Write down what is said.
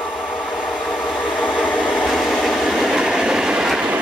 (no speech)